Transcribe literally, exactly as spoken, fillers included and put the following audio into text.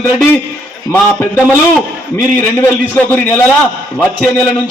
రెడ్డి, మా పెద్దమ్మలు మీరు ఈ రెండు వేలు తీసుకోకూరి నెలలా, వచ్చే నెల నుంచి.